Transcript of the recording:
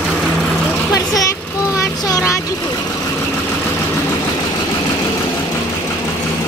ऊपर से देखो हाथ सो राजू को।